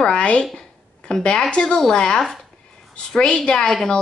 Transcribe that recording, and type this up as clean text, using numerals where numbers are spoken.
Right, come back to the left, straight diagonal.